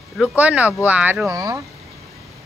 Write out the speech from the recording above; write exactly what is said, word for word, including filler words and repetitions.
रुको नोबू, आ रहा हूँ।